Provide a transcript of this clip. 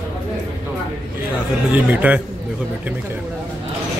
आखिर में जी मीठा है, देखो मीठे में क्या है।